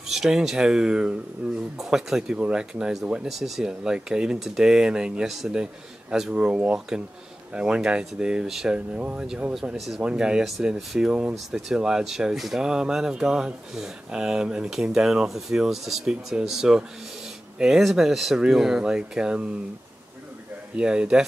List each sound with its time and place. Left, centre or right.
0.1 s speech: centre
1.8 s speech: centre
20.7 s speech: centre